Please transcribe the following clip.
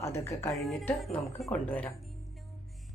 അതൊക്കെ കഴിഞ്ഞിട്ട് നമുക്ക് കൊണ്ടുവരാം.